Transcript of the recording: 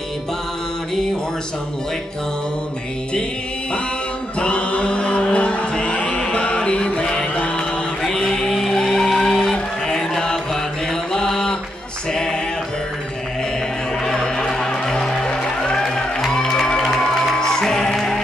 Body or some lick-a-made. Ding dong, ding body lick-a-made and a vanilla severed head.